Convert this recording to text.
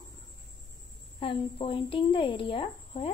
I am pointing the area where